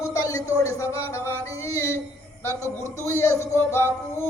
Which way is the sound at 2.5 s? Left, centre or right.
Left.